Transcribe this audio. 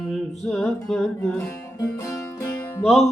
Müzeffer'de.